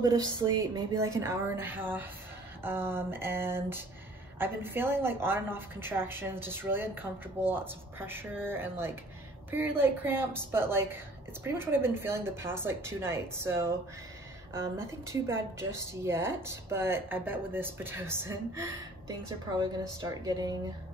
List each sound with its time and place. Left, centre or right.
0.4 s speech: centre